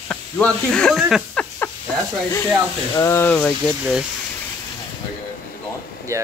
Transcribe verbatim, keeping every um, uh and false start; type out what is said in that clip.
You wanna keep doing this? Yeah, that's right. Stay out there. Oh my goodness. Are you, is it going? Yeah.